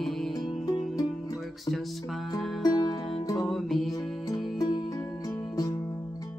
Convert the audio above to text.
Works just fine for me.